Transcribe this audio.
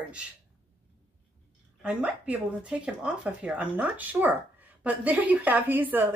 I might be able to take him off of here. I'm not sure. But there you have, he's